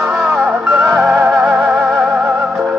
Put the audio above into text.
World.